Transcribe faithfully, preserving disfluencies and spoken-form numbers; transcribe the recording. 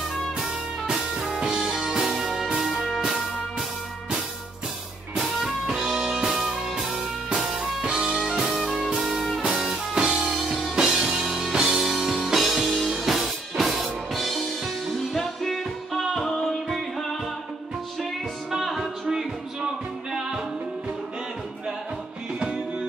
Left it all behind, chase my dreams on down, and I'll give you.